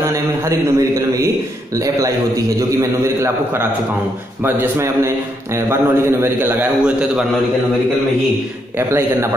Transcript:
में हर एक न्यूमेरिकल में ही अप्लाई होती है, जो कि मैं न्यूमेरिकल आपको करा चुका हूँ। बस जिसमें अपने बर्नौली के न्यूमेरिकल लगाए हुए थे तो बर्नौली के न्यूमेरिकल में ही अप्लाई करना।